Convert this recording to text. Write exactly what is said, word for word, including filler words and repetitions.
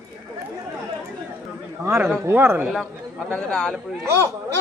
ആരാണ്? പൂവാറല്ലേ? പത്തനംതിട്ട, ആലപ്പുഴ.